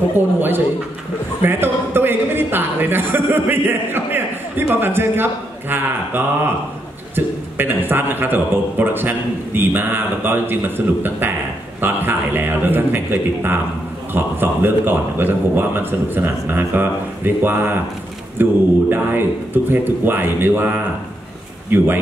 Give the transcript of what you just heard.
ผมโกนหัวเฉย แหมตัวเองก็ไม่ได้ต่างเลยนะ ไม่แย่ครับเนี่ยพี่ปอมแปมเชิญครับ ค่ะก็ เป็นหนังสั้นนะคะแต่ว่า production ดีมาก แล้วก็จริงๆมันสนุกตั้งแต่ตอนถ่ายแล้ว แล้วถ้าใครเคยติดตามของสองเรื่องก่อนก็จะพบว่ามันสนุกสนานมากก็เรียกว่าดูได้ทุกเพศทุกวัยไม่ว่า อยู่วัย